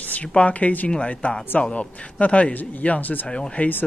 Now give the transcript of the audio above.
18K 金来打造的哦。那它也是一样是采用黑色。